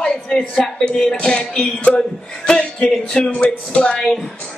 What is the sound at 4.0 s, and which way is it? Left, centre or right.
Speech, centre.